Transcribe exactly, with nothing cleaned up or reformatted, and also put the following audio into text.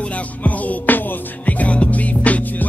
Out my whole cause, ain't got no beef with you.